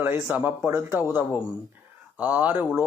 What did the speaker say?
சமப்படுத்த உதவும். 6.